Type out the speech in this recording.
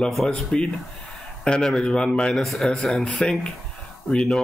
For speed. Nm is 1 minus S, and sinc we know.